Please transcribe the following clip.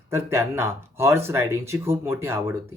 तर त्यांना हॉर्स रायडिंगची खूप मोठी आवड होती.